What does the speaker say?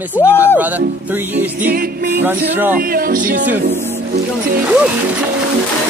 Missing you, my brother. 3 years deep, run strong. See you soon.